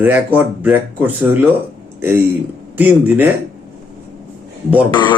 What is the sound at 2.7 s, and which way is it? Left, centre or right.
Speech, centre.